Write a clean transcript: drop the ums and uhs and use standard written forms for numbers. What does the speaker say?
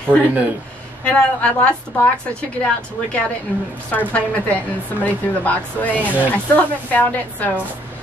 Pretty new. And I lost the box. I took it out to look at it and started playing with it, and somebody threw the box away, and I still haven't found it, so.